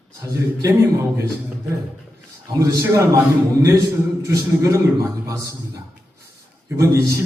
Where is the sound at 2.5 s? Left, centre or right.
Right.